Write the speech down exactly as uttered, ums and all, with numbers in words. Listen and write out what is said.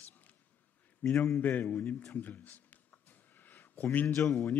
민형배 의원님 참석하셨습니다. 고민정 의원님.